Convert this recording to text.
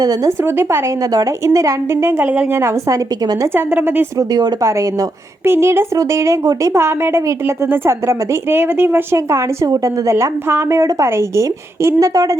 ശ്രുതി പറയുന്നതോടെ ഇന്ന് രണ്ടിന്റെയും കളികൾ ഞാൻ അവസാനിപ്പിക്കുമെന്ന് ചന്ദ്രമതി ശ്രുതിയോട് പറയുന്നു. പിന്നീട് ശ്രുതിയുടെയും കൂട്ടി ഭാമയുടെ വീട്ടിലെത്തുന്ന ചന്ദ്രമതി രേവതിയും വർഷയും കാണിച്ചു കൂട്ടുന്നതെല്ലാം ഭാമയോട് പറയുകയും ഇന്നത്തോടെ